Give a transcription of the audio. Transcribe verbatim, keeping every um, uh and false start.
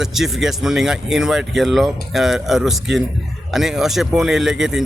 Chief guest म्हणून हिंगा invite केल्लो रुस्कीन आनी अशें पळोवन येयलें की.